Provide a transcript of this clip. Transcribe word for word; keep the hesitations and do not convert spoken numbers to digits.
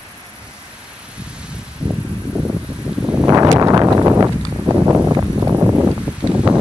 (no speech)